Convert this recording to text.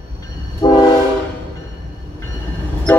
(no speech)